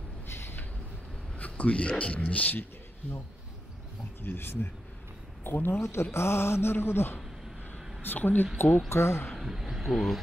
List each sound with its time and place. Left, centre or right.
0.3 s a sound: left
1.4 s a man's voice: left
4.2 s mantra: left
5.8 s speech: left
6.1 s mantra: left
8.0 s speech: left
8.8 s speech: left
9.3 s speech: centre